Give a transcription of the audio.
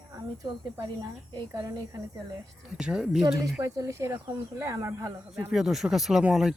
আমি চলতে পারি না, এই কারণে এখানে চলে আসছি। বিয়ের জন্য। 40-45 এরকম হলে আমার ভালো হবে। সুপ্রিয় দর্শক, আসসালামু আলাইকুম।